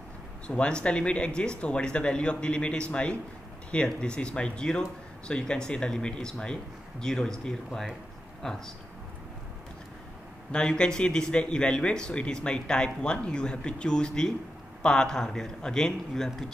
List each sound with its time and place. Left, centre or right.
0.5 s speech: centre
10.5 s speech: centre